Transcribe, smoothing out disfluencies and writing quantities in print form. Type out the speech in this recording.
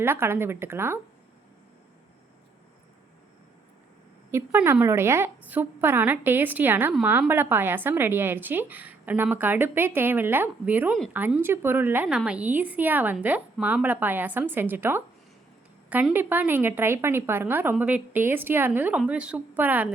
கலந்து விட்டுக்கலாம். இப்போ நம்மளுடைய சூப்பரான டேஸ்டியான மாம்பழ பாயாசம் ரெடி ஆயிடுச்சு. நமக்கு அடுப்பே தேவையில்லை. வெறும் 5 பொருளில் நம்ம ஈஸியாக வந்து மாம்பழ பாயாசம் செஞ்சிட்டோம். கண்டிப்பாக நீங்கள் ட்ரை பண்ணி பாருங்கள். ரொம்பவே டேஸ்டியாக இருந்தது, ரொம்பவே சூப்பராக இருந்தது.